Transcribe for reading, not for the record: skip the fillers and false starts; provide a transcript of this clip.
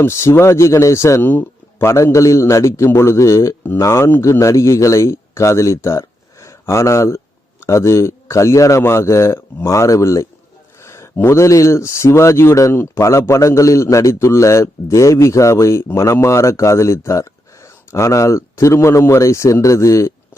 சிவாஜி கணேசன் படங்களில் நடிக்கும் பொழுது 4 நடிகைகளை காதலித்தார். ஆனால் அது கல்யாணமாக மாறவில்லை. முதலில் சிவாஜியுடன் பல படங்களில் நடித்துள்ள தேவிகாவை மனமாற காதலித்தார். ஆனால் திருமணம் வரை சென்றது.